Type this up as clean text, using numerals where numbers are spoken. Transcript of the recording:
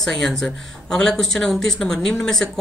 सही आंसर। अगला क्वेश्चन है 29 नंबर, निम्न में से।